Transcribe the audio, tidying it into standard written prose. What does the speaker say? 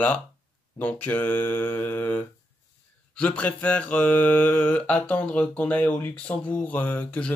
Là, donc je préfère attendre qu'on aille au Luxembourg que je